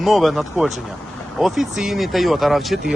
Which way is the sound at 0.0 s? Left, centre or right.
Centre.